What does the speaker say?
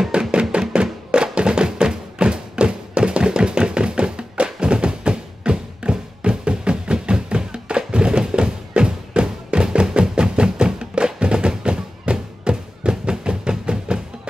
(no speech)